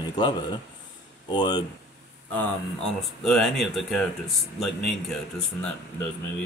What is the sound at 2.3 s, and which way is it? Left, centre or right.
Speech, centre.